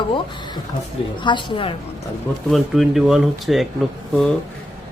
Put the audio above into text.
হাসলি হবে। হাসলি হওয়ার মতো। আর বর্তমান 21 হচ্ছে 1 লক্ষ।